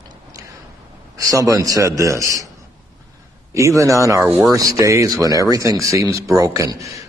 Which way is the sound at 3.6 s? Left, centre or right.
Right.